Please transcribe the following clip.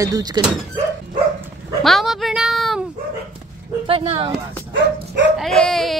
दूज करी। मामा प्रणाम प्रणाम। अरे।